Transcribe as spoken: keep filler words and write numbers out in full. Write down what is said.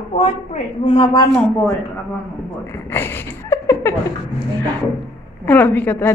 Pode, preto. Vamos lavar a mão, bora. Lavar a mão, bora. Bora. Vem cá. Ela fica atrás.